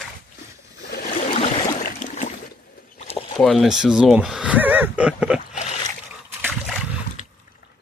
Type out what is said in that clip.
Купальный сезон.